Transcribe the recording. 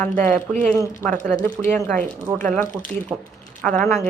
அந்த புளியங் மரத்துலேருந்து புளியங்காய் ரோட்லலாம் கொட்டியிருக்கும். அதெல்லாம் நாங்கள்.